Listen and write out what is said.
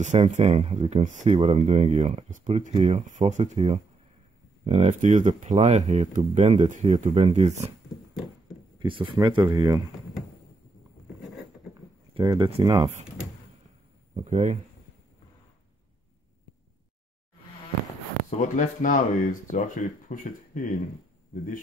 The same thing, as you can see what I'm doing here. I just put it here, force it here, and I have to use the plier here to bend it here, to bend this piece of metal here. Okay, that's enough. Okay. So what left now is to actually push it in the dish.